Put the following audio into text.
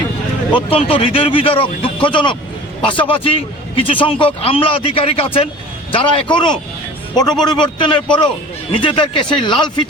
অত্যন্ত হৃদয় বিদারক, দুঃখজনক। পাশাপাশি কিছু সংখ্যক আমলা আধিকারিক আছেন যারা এখনও পট পরিবর্তনের পরও নিজেদেরকে সেই লাল ফিতা।